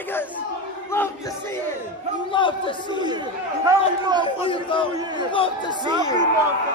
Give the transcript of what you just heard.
Niggas. Love to see it. You love to see it. Happy motherfucking New Year. You love to see it.